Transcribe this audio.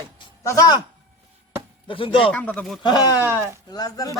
চাচা দেখছুন তো। কামটা তো বহুত। হ্যাঁ।